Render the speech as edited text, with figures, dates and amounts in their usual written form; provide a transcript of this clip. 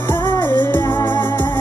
Alive.